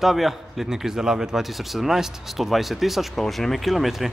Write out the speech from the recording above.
Octavia, letnik izdelave 2017, 120 tisoč prevoženimi kilometri.